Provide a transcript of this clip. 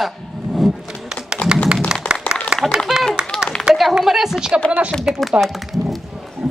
А тепер така гуморесочка про наших депутатів.